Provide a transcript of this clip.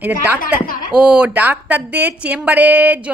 এটা ডাক্তার, ও ডাক্তারদের চেম্বারের।